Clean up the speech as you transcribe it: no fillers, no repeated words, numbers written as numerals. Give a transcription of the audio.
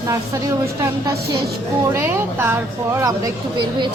নার্সারির অনুষ্ঠানটা শেষ করে তারপর আমরা একটু বের হয়েছি।